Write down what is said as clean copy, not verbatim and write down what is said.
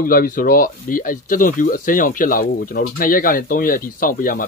ပြီးသွားပြီဆိုတော့ ဒီကြက်သွန်ဖြူအစိမ်းရောင်ဖြစ်လာဖို့ကို ကျွန်တော်တို့ 2 ရက်ကနေ 3 ရက်အထိစောင့်ပေးရမှာ။